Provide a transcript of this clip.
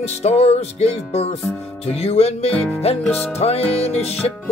Stars gave birth to you and me, and this tiny ship.